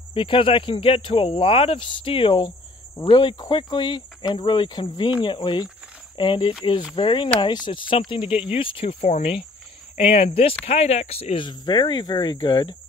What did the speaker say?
Because I can get to a lot of steel really quickly and really conveniently, and it is very nice. It's something to get used to for me. And this Kydex is very, very good.